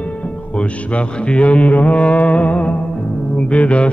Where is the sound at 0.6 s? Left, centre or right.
Left.